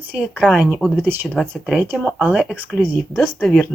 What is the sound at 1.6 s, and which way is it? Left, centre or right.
Speech, centre.